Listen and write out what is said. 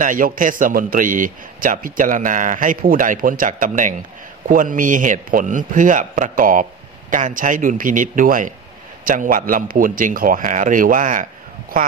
นายกเทศมนตรีจะพิจารณาให้ผู้ใดพ้นจากตำแหน่งควรมีเหตุผลเพื่อประกอบการใช้ดุลพินิจด้วย จังหวัดลำพูนจึงขอหารือว่าความ